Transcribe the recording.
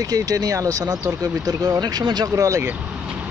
এটা নিয়ে আলোচনা, তর্ক বিতর্ক, অনেক সময় ঝগড়া লাগে।